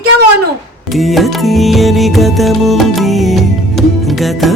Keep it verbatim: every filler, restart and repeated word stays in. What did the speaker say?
పోను. తీయ తీయని గతముంది గత.